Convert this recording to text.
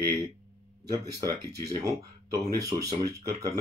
जब इस तरह की चीज़ें हों तो उन्हें सोच समझ कर करना।